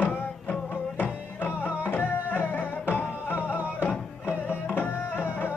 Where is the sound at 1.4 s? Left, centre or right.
Left.